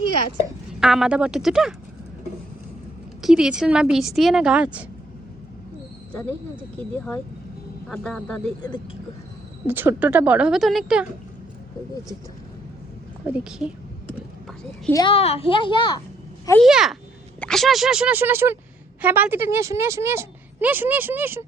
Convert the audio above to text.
কি গাছ? আমাদা বটে দুটা কি দিয়েছিলেন মা, বীজ দিয়ে না গাছ? জানি না যে কি দিয়ে হয়। আদা আদা দিয়ে দেখি। ছোট্টটা বড় হবে তো অনেকটা। হয়ে গেছে তো। কই দেখি। পারে। হিয়া হিয়া হিয়া, হ্যাঁ হিয়া, আসুন আসুন আসুন আসুন আসুন। হ্যাঁ, বালতিটা নিয়ে আসুন, নিয়ে আসুন, নিয়ে আসুন, নিয়ে আসুন, নিয়ে আসুন, নিয়ে আসুন।